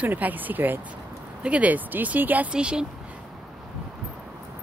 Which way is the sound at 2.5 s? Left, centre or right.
Centre.